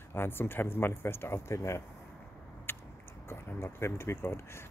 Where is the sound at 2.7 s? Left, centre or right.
Left.